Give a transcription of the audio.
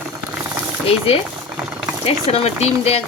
এই যে দেখছেন আমার ডিমটা।